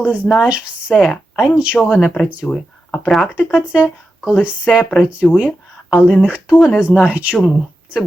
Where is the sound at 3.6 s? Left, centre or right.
Right.